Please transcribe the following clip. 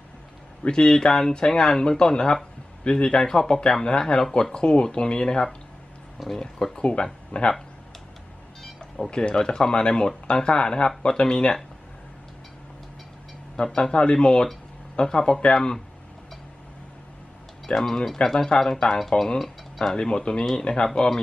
วิธีการใช้งานเบื้องต้นนะครับ วิธีการเข้าโปรแกรมนะฮะให้เรากดคู่ตรงนี้นะครับ ตรงนี้กดคู่กันนะครับ โอเค เราจะเข้ามาในโหมดตั้งค่านะครับ ก็จะมีเนี่ย ครับตั้งค่ารีโมทตั้งค่าโปรแกรม การตั้งค่าต่างๆของรีโมทตัวนี้นะครับ ก็มี